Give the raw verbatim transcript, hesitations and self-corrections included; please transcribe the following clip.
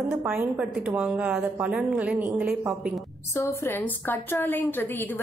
பயன்படுத்திட்டு வாங்க, அதை பலன்களை நீங்களே பார்ப்பீங்க. ஸோ ஃப்ரெண்ட்ஸ், கற்றாழைன்றது இது.